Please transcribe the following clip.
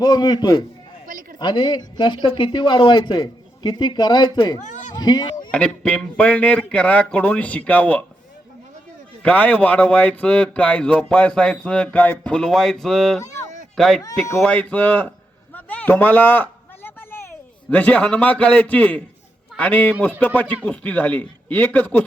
अनुभव मिळतोय आणि कष्ट किती वाढवायचंय, किती करायचंय ही. आणि पिंपळनेरकराकडून शिकावं, काय वाढवायचं, काय जोपासायचं, काय फुलवायचं, काय टिकवायचं. तुम्हाला जशी हनुमा काळ्याची आणि मुस्तफाची कुस्ती झाली, एकच कुस्ती.